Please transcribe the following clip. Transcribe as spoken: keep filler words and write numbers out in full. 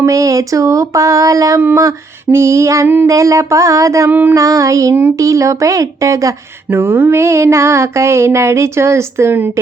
చూపాలమ్మ. నీ అందెల పాదం నా ఇంటిలో పెట్టగా నువ్వే నాకై నడిచొస్తుంటే.